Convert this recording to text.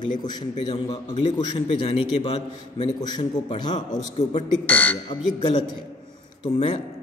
अगले क्वेश्चन पे जाऊंगा। अगले क्वेश्चन पे जाने के बाद मैंने क्वेश्चन को पढ़ा और उसके ऊपर टिक कर दिया। अब ये गलत है तो मैं